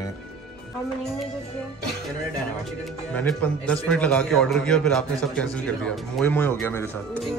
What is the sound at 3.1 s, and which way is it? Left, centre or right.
Speech, centre.